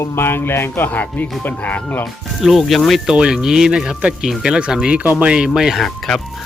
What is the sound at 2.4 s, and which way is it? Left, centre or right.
Speech, centre.